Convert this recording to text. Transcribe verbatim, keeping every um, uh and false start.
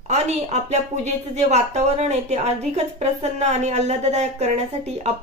आणि आपल्या पूजेचं जे वातावरण आहे ते अधिकच प्रसन्न आणि आल्हाददायक करण्यासाठी.